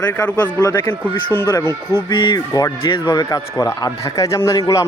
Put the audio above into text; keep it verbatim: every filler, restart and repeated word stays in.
এর কারুকাজগুলো দেখেন, খুবই সুন্দর এবং খুবই গর্জিয়াসভাবে কাজ করা। আর ঢাকায় জামদানিগুলো।